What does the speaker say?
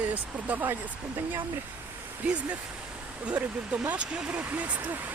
З проданням різних виробів домашнього виробництва.